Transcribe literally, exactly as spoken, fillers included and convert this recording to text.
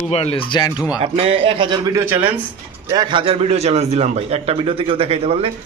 বারলেস giant হুমা। আপনি এক হাজার ভিডিও চ্যালেঞ্জ, এক হাজার ভিডিও চ্যালেঞ্জ দিলাম ভাই, একটা ভিডিওতে কেউ দেখাইতে পারলে।